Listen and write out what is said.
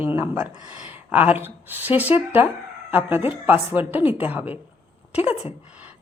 Number. আর শেষেরটা আপনাদের পাসওয়ার্ডটা নিতে হবে, ঠিক আছে?